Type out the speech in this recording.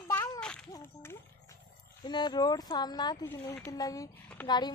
ଇନେ ରୋଡ ସାମ୍ନା ଥି କିନି, ହେଥିର୍ ଲାଗି ଗାଡ଼ି।